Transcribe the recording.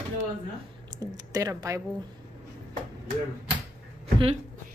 No, it's not. They got a Bible. Yeah. Hmm?